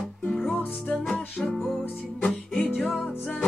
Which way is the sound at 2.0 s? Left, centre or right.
Centre.